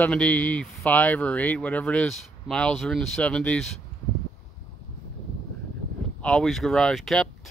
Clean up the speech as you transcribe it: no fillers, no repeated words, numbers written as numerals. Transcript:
75 or 8, whatever it is. Miles are in the 70s. Always garage kept.